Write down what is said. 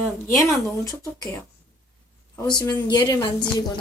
얘만 너무 촉촉해요. 보시면 얘를 만지고.